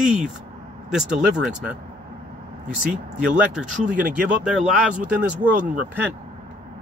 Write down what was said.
This deliverance, man. You see, the elect are truly going to give up their lives within this world and repent.